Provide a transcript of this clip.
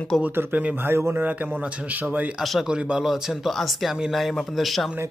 কবুতর প্রেমী ভাই বোনেরা, কেমন আছেন সবাই? আশা করি ভালো আছেন। তো আজকে আমি নাইম আপনাদের সামনে।